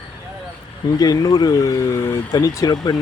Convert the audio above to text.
இங்கே இன்னொரு தனிச்சிறப்பு.